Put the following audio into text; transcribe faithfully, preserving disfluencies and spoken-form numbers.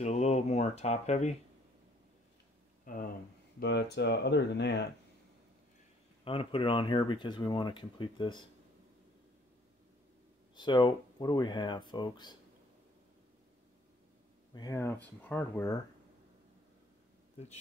It a little more top heavy. Um, but uh, other than that, I'm gonna put it on here because we wanna complete this. So what do we have, folks? We have some hardware that